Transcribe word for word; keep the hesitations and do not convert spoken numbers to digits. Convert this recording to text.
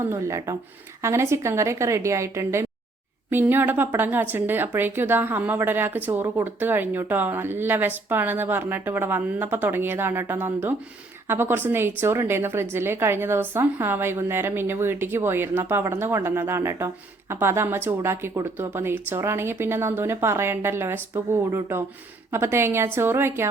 ഒന്നുമില്ല കേട്ടോ. അങ്ങനെ ചിക്കൻ കറിയൊക്കെ റെഡി ആയിട്ടുണ്ട്. മിന്നു അവിടെ പപ്പടം കാച്ചുണ്ട്. അപ്പോഴേക്കും ഇതാ അമ്മ ഇവിടെ ഒരാൾക്ക് ചോറ് കൊടുത്തു കഴിഞ്ഞു കേട്ടോ. നല്ല വിശപ്പാണെന്ന് പറഞ്ഞിട്ട് ഇവിടെ വന്നപ്പോൾ തുടങ്ങിയതാണ് കേട്ടോ നന്ദു. അപ്പോൾ കുറച്ച് നെയ്ച്ചോറുണ്ടായിരുന്നു ഫ്രിഡ്ജിൽ. കഴിഞ്ഞ ദിവസം വൈകുന്നേരം മിന്നു വീട്ടിലേക്ക് പോയിരുന്നു. അപ്പോൾ അവിടെ നിന്ന് കൊണ്ടുവന്നതാണ് കേട്ടോ. അപ്പോൾ അത് അമ്മ ചൂടാക്കി കൊടുത്തു. അപ്പോൾ നെയ്ച്ചോറാണെങ്കിൽ പിന്നെ നന്ദുവിന് പറയണ്ടല്ലോ, വിശപ്പ് കൂടും കേട്ടോ. അപ്പോൾ തേങ്ങാച്ചോറ് വെക്കാൻ.